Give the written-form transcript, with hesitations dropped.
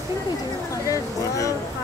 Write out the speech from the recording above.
I think we do.